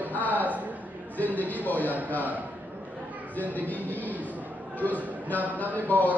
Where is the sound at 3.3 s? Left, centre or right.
Left.